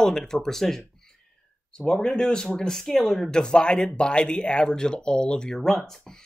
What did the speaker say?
Relevant for precision. So what we're going to do is we're going to scale it or divide it by the average of all of your runs.